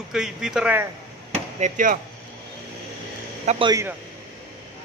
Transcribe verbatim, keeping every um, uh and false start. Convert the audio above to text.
Suzuki Vitara đẹp chưa? Tapi nè.